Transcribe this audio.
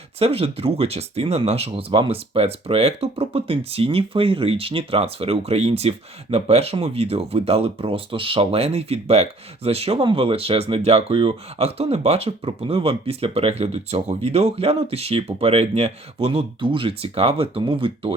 Це вже друга частина нашого з вами спецпроекту про потенційні феєричні трансфери українців. На першому відео ви дали просто шалений фідбек, за що вам величезне дякую. А хто не бачив, пропоную вам після перегляду цього відео глянути ще й попереднє. Воно дуже цікаве, тому ви точно